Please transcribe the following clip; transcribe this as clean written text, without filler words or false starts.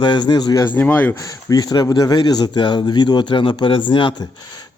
Знизу, я знімаю, бо їх треба буде вирізати, а відео треба наперед зняти.